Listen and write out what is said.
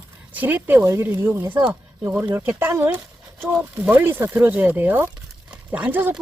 지렛대 원리를 이용해서 요거를 이렇게 땅을 좀 멀리서 들어줘야 돼요. 앉아서.